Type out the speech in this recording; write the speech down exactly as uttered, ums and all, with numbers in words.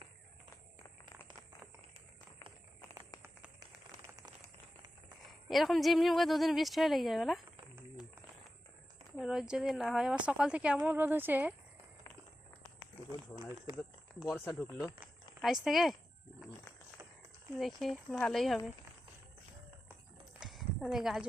এরকম ঝিমঝিম করে দুদিন বৃষ্টি হয়ে লেগে যাবে না? রোদ যদি না হয়, আবার সকাল থেকে এমন রোদ হচ্ছে। রোদ হবে না, আজকে তো বর্ষা ঢুকলো। আজ থেকে দেখি ভালোই হবে। মানে গাছ।